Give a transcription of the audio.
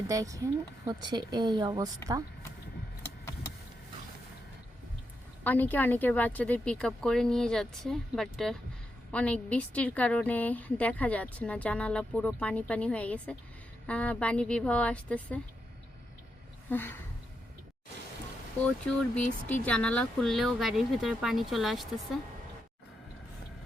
দেখেন হচ্ছে এই অবস্থা। অনেকে অনেকের বাচ্চাদের পিক আপ করে নিয়ে যাচ্ছে, বাট অনেক বৃষ্টির কারণে দেখা যাচ্ছে না, জানালা পুরো পানি পানি হয়ে গেছে। বাণী বিবাহ আসতেছে। প্রচুর বৃষ্টি, জানালা খুললেও গাড়ির ভিতরে পানি চলে আসতেছে।